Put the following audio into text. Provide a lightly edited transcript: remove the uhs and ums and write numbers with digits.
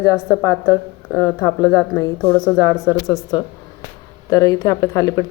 जास्त पातळ थापलं जात नाही, थोडंसं जाडसरच असतं. तर इथे आपलं थालीपीठ.